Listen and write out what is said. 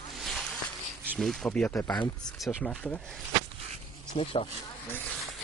Schmied probiert den Baum zu zerschmettern. Ist nicht geschafft.